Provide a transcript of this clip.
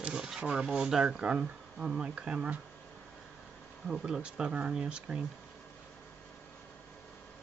It looks horrible dark on my camera. I hope it looks better on your screen.